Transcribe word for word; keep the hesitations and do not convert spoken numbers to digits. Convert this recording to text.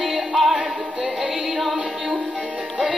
Art, but they hate on you and the